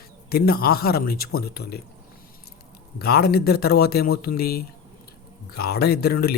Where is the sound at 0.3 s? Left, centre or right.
Left.